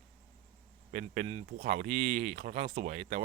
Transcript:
เป็นภูเขาที่ค่อนข้างสวยแต่ว่า